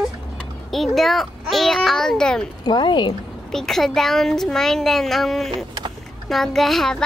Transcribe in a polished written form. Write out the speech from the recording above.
You don't eat all of them. Why? Because that one's mine and I'm not gonna have.